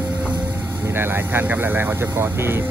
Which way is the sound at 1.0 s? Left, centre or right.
Right.